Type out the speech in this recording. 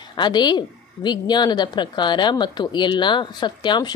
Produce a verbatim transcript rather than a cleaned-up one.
ಅದೇ ವಿಜ್ಞಾನದ ಪ್ರಕಾರ ಮತ್ತು ಎಲ್ಲ ಸತ್ಯಾಂಶ.